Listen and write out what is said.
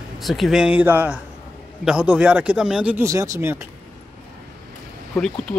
Isso aqui vem aí da rodoviária aqui, dá menos de 200 metros. Floricultura.